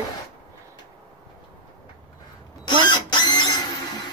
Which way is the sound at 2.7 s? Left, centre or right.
Left.